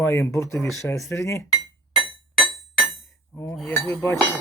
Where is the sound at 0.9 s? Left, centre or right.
Left.